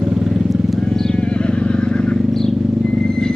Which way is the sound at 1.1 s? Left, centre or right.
Left.